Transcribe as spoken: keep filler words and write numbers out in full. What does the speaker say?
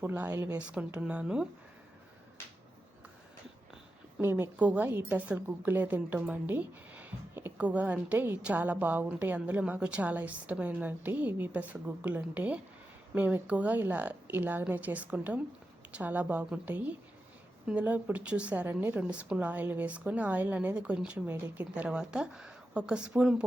స్పూన్ల ఆయిల్ వేసుకుంటున్నాను. మేము ఎక్కువగా ఈ పెసర గుగ్గులే తింటామండి. ఎక్కువగా అంటే ఇవి చాలా బాగుంటాయి. అందులో మాకు చాలా ఇష్టమైనది ఇవి పెసర గుగ్గులు అంటే. మేము ఎక్కువగా ఇలా ఇలాగనే చేసుకుంటాం, చాలా బాగుంటాయి. ఇందులో ఇప్పుడు చూసారండి, రెండు స్పూన్ల ఆయిల్ వేసుకొని ఆయిల్ అనేది కొంచెం వేడెక్కిన తర్వాత ఒక స్పూన్.